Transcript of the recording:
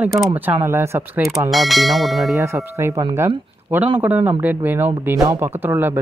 வரைக்கும் நம்ம சேனலை சப்ஸ்கிரைப் பண்ணல அப்படின்னா உடனடியாக சப்ஸ்கிரைப் பண்ணுங்கள். உடனுக்குடன் அப்டேட் வேணும் அப்படின்னா பக்கத்தில் உள்ள பெல்